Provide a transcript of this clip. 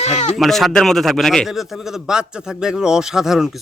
থাকবে। মানে সাধ্যের মধ্যে থাকবে নাকি? সাধ্যের ভিতর থাকবে, কিন্তু বাচ্চা থাকবে একবারে অসাধারণ কিছু।